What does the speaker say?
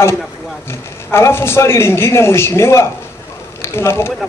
Au inakuwaje? Alafu swali lingine mheshimiwa, tunapokwenda